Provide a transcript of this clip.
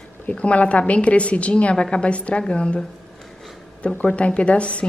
Porque como ela tá bem crescidinha, vai acabar estragando. Então, vou cortar em pedacinho.